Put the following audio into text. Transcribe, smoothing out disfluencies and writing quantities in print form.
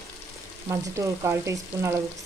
மஞ்சத்தூள் 1/4 டீஸ்பூன் அளவுக்கு.